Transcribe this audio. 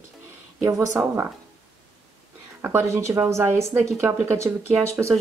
E eu vou salvar. Agora a gente vai usar esse daqui, que é o aplicativo que as pessoas